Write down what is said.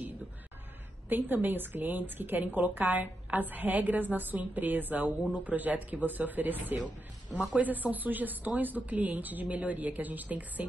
Tem também os clientes que querem colocar as regras na sua empresa ou no projeto que você ofereceu. Uma coisa são sugestões do cliente de melhoria, que a gente tem que sempre